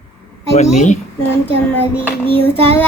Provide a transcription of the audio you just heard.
วันนี้ น้องจะมารีวิวส